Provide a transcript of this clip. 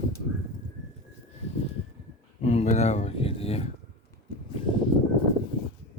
Bravo kediye.